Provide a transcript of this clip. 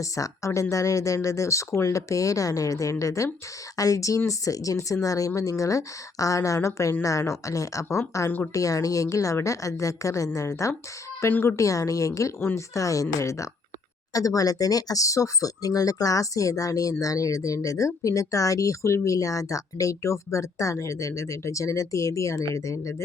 അവിടെ എന്താണ് എഴുതേണ്ടത്? സ്കൂളിന്റെ പേരാണ് എഴുതേണ്ടത്. അൽ ജിൻസ്, ജിൻസ് എന്ന് പറയുമ്പോൾ നിങ്ങൾ ആണാണോ പെണ്ണാണോ അല്ലേ? അപ്പം ആൺകുട്ടിയാണ് എങ്കിൽ അവിടെ അദ്ദക്കർ എന്നെഴുതാം, പെൺകുട്ടിയാണ് എങ്കിൽ ഉൻസ എന്നെഴുതാം. അതുപോലെ തന്നെ അസ്സൊഫ്, നിങ്ങളുടെ ക്ലാസ് ഏതാണ് എന്നാണ് എഴുതേണ്ടത്. പിന്നെ താരീഖുൽ വിലാദ, date of birth ആണ് എഴുതേണ്ടത് കേട്ടോ, ജനന തീയതിയാണ് എഴുതേണ്ടത്.